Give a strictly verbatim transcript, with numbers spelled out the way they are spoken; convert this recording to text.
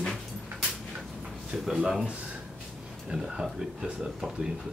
Check the lungs and the heart rate. Just uh, talk to him first.